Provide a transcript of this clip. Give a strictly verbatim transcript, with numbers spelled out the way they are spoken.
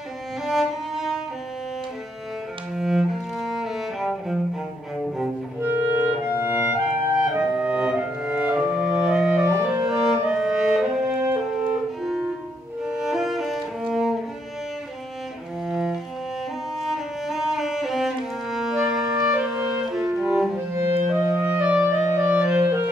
(no speech)